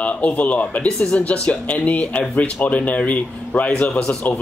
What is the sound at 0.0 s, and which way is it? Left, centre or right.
A man's voice, centre.